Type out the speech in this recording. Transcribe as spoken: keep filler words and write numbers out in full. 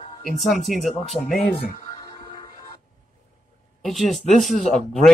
In some scenes, it looks amazing. It's just, this is a great